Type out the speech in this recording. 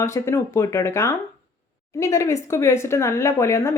ആവശ്യത്തിന് ഉപ്പ് ഇട്ട് കൊടുക്കാം. ഇനി ഇതൊരു വിസ്ക് ഉപയോഗിച്ചിട്ട് നല്ല പോലെ ഒന്ന്